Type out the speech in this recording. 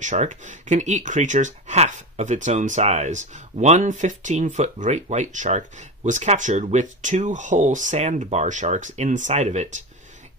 Shark can eat creatures half of its own size. One 15-foot great white shark was captured with two whole sandbar sharks inside of it.